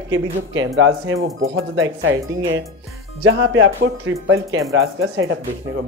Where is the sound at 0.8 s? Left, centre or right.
Right.